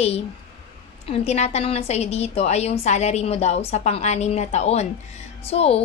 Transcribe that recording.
Ang tinatanong na sa'yo dito ay yung salary mo daw sa pang-anim na taon. So,